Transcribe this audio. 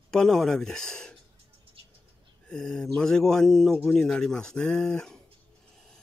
派なわらびです。混ぜご飯の具になりますね。